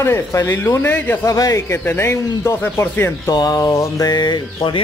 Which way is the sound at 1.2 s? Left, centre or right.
Left.